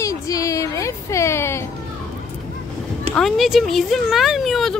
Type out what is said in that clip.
Anneciğim, Efe. Anneciğim izin vermiyorum.